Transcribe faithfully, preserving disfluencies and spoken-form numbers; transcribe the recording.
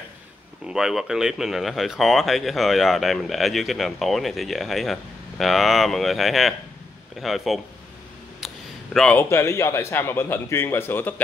Mình quay qua cái clip này là nó hơi khó thấy cái hơi. À, đây mình để dưới cái nền tối này sẽ dễ thấy ha. Đó, mọi người thấy ha, cái hơi phun. Rồi ok, lý do tại sao mà bên Thịnh chuyên và sửa tất cả.